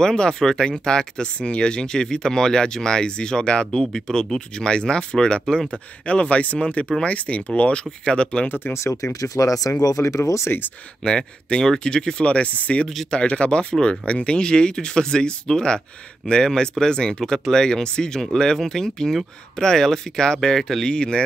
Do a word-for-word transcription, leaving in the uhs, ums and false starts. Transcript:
Quando a flor está intacta assim e a gente evita molhar demais e jogar adubo e produto demais na flor da planta, ela vai se manter por mais tempo. Lógico que cada planta tem o seu tempo de floração, igual eu falei para vocês, né? Tem orquídea que floresce cedo, de tarde acaba a flor. Aí não tem jeito de fazer isso durar, né? Mas, por exemplo, o Cattleya, Oncidium, leva um tempinho para ela ficar aberta ali, né?